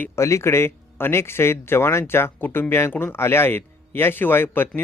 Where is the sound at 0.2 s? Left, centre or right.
Left.